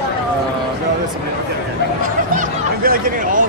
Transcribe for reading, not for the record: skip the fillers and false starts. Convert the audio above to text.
No, this will be okay. I'm gonna getting all.